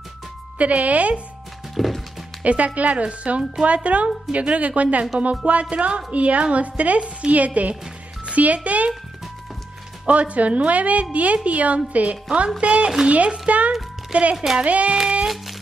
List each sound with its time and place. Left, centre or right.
0.6 s a woman's voice: right
1.8 s music: centre
2.4 s a woman's voice: right
5.2 s music: right
6.1 s a woman's voice: right
10.0 s a woman's voice: right
12.5 s music: right
13.1 s a woman's voice: right
14.3 s speech: centre
14.6 s a woman's voice: right
15.0 s music: centre